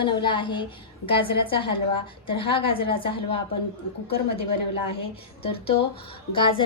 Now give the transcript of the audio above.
बनवला आहे गाजराचा हलवा. तर हा गाजराचा हलवा आपण कुकरमध्ये बनवला आहे. तर तो गाजर.